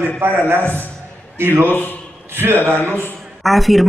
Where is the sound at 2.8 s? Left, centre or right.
Left.